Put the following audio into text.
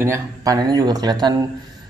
Ya, panennya juga kelihatan.